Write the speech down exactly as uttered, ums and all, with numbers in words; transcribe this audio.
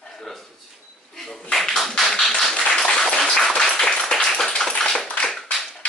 Здравствуйте. Добрый день.